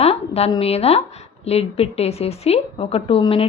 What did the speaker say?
దాని మీద లిడ్ పెట్టేసేసి ఒక 2 మినిట్స్.